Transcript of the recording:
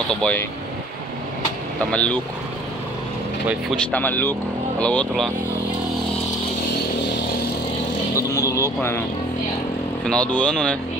Motoboy aí. Tá maluco. O iFood tá maluco. Olha o outro lá. Todo mundo louco, né, meu? Final do ano, né?